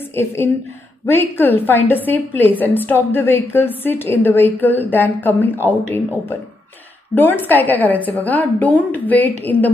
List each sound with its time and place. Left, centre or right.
0.1 s a woman's voice: centre